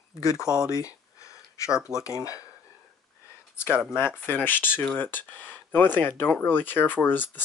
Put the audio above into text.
Good quality, sharp looking. It's got a matte finish to it. The only thing I don't really care for is the